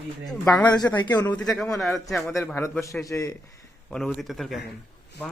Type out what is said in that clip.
বাংলাদেশে থাইকে অনুভূতিটা কেমন, আর হচ্ছে আমাদের ভারতবর্ষে এসে অনুভূতিটা তোর কেমন?